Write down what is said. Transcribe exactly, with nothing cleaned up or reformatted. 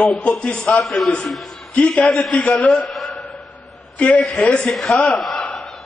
پوتھی صاحب کہندے سی۔ کی کہہ دتی گل کہ ہے سکھا۔